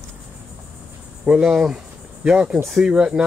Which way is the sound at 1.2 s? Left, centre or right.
Centre.